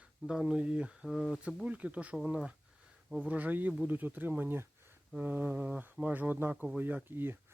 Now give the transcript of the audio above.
Даної цибульки, то що вона врожаї будуть отримані майже однаково, як і